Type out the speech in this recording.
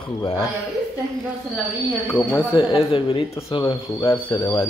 Jugar. Ay, ¿ya viste? Yo se la vi, yo dije, Como ese güirito solo en jugar se le va.